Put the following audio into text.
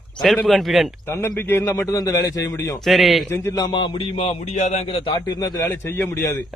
Self confident. தன்னம்பிக்கை இருந்தா மட்டும் தான் இந்த வேலையை செய்ய முடியும். சரி. செஞ்சிடலாமா, முடியுமா முடியாதாங்கிற தாட்டு இருந்தா அந்த வேலையை செய்ய முடியாது.